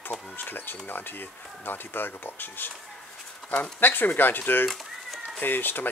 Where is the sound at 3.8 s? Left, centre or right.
Left.